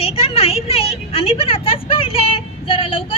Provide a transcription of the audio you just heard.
ते काय माहित नाही, आम्ही पण आताच पाहिलंय. जरा लवकर.